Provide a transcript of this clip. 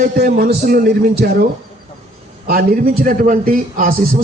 అయితే మనుషులు నిర్మించారో ఆ నిర్మించినటువంటి ఆ శిశు.